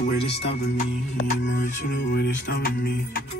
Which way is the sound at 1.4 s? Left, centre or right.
Left.